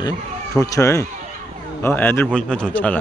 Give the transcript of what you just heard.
좋죠. 애들 보니까 좋잖아.